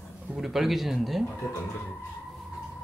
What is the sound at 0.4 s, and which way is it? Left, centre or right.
Speech, centre.